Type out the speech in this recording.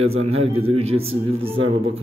Yazan herkese ücretsiz yıldızname bakımı.